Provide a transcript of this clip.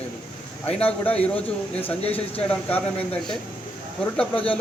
అయినా కూడా ఈరోజు నేను సంజయ్ చేయడానికి కారణం ఏంటంటే కోరుట్ల ప్రజలు.